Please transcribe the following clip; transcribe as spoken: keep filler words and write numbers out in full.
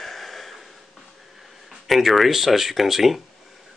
Injuries, as you can see.